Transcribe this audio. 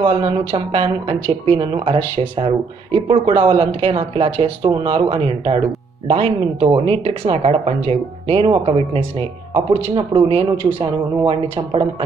వాళ్ళు నన్ను చంపాను అని చెప్పి నన్ను అరెస్ట్ చేశారు. ఇప్పుడు కూడా వాళ్ళు అందుకే నాకు ఇలా చేస్తూ ఉన్నారు అని అంటాడు. డైన్ మిన్తో నీ ట్రిక్స్ నా కాడ పనిచేయవు, నేను ఒక విట్నెస్నే, అప్పుడు చిన్నప్పుడు నేను చూశాను నువ్వు వాడిని చంపడం.